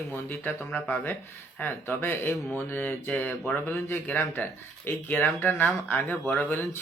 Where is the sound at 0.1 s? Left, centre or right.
Left.